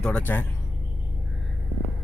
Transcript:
தொடச்சேன்.